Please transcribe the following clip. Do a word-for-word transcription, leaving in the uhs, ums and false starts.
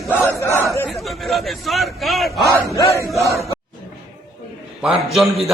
হিন্দু বিরোধী সরকার। পাঁচজন বিধায়ক।